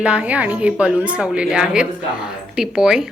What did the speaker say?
आहे आणि हे बलून्स लावलेले आहेत, टिपॉय.